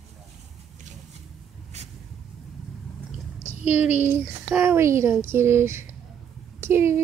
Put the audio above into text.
Cutie, how are you doing, cutie? Cutie.